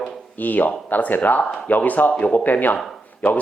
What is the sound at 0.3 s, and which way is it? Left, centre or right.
Speech, left.